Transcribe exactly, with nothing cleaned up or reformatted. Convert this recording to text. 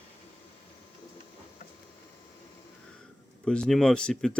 Познімав всі.